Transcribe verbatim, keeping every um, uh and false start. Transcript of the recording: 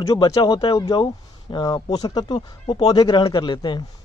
जो बचा होता है उपजाऊ पोषक तत्व वो पौधे ग्रहण कर लेते हैं।